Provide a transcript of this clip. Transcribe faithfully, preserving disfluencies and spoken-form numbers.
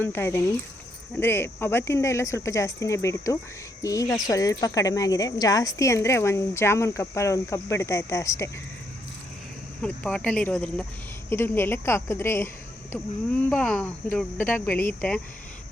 ಅಂತ ಇದ್ದೀನಿ. ಅಂದರೆ ಅವತ್ತಿಂದ ಎಲ್ಲ ಸ್ವಲ್ಪ ಜಾಸ್ತಿನೇ ಬಿಡ್ತು, ಈಗ ಸ್ವಲ್ಪ ಕಡಿಮೆ ಆಗಿದೆ. ಜಾಸ್ತಿ ಅಂದರೆ ಒಂದು ಜಾಮೂನ್ ಕಪ್ಪಲ್ಲಿ ಒಂದು ಕಪ್ ಬಿಡ್ತೈತೆ ಅಷ್ಟೇ, ಅದು ಪಾಟಲ್ಲಿರೋದ್ರಿಂದ. ಇದು ನೆಲಕ್ಕೆ ಹಾಕಿದ್ರೆ ತುಂಬ ದೊಡ್ಡದಾಗಿ ಬೆಳೆಯುತ್ತೆ.